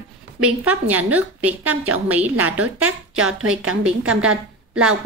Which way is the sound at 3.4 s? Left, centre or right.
Right.